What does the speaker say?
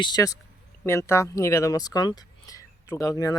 Oczywiście mięta, nie wiadomo skąd. Druga odmiana.